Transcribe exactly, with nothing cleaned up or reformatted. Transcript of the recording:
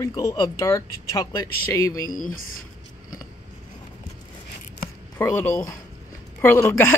Sprinkle of dark chocolate shavings. Poor little, poor little guy.